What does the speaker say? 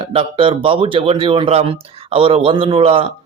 Doctor Babu Jagjivan Ram ಅವರ 100.